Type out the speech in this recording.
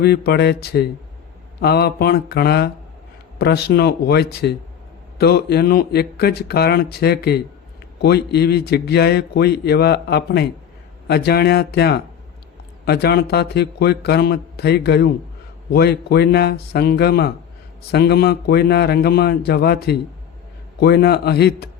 પડે છે? આવા પણ ઘણા પ્રશ્નો હોય છે. તો એનું એક જ કારણ છે કે કોઈ એવી જગ્યાએ, કોઈ એવા આપણે અજાણ્યા ત્યાં અજાણતાથી કોઈ કર્મ થઈ ગયું હોય, કોઈના સંગમાં, કોઈના રંગમાં જવાથી, કોઈના અહિત.